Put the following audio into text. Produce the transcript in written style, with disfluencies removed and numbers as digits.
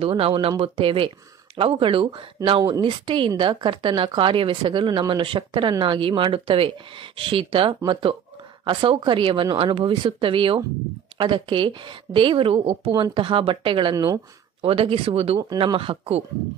ನಾವು ನಂಬುತ್ತೇವೆ. ಅವುಗಳು ನಾವು ನಿಷ್ಠೆಯಿಂದ ಕರ್ತನ ಕಾರ್ಯವೆಸಗಲು ನಮ್ಮನ್ನು ಶಕ್ತರನ್ನಾಗಿ ಮಾಡುತ್ತವೆ. ಶೀತ ಮತ್ತು ಅಸೌಕರ್ಯವನ್ನು ಅನುಭವಿಸುತ್ತವೆಯೋ? ಅದಕ್ಕೆ ದೇವರು ಒಪ್ಪುವಂತಹ ಬಟ್ಟೆಗಳನ್ನು ಒದಗಿಸುವುದು ನಮ್ಮ ಹಕ್ಕು.